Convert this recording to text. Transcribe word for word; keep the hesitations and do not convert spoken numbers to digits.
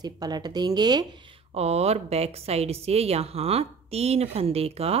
पलट देंगे और बैक साइड से यहाँ तीन फंदे का।